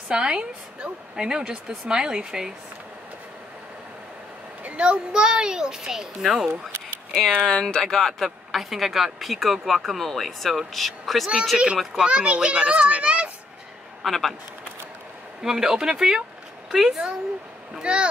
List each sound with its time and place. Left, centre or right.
0.1 s a woman's voice: centre
4.8 s a woman's voice: centre
7.4 s speech: centre
11.5 s a child's voice: right
14.0 s speech: centre
15.4 s a woman's voice: centre
17.7 s a child's voice: right